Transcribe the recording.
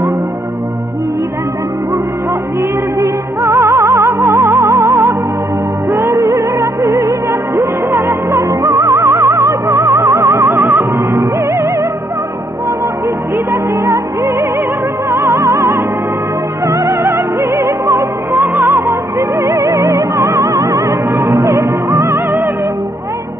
Szívemben furcsa érzés támad, körülrepülnek ismeretlen vágyak. Érzem, valaki ide tél értem, szerelem hív majd magával szívemet, és elvisz.